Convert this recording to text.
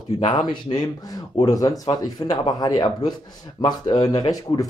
Dynamisch nehmen oder sonst was. Ich finde aber HDR Plus macht eine recht gute